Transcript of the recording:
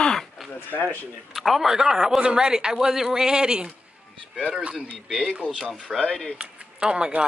That's that Spanish in you. Oh my God, I wasn't ready. I wasn't ready. It's better than the bagels on Friday. Oh my God.